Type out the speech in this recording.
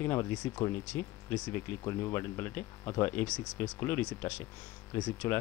এখানে আবার রিসিভ করে নিচ্ছি, রিসিভে ক্লিক করে নিব বাটন প্যালেটে, অথবা F6 press করলেও রিসিপ্ট আসে, রিসিপ্ট চলে।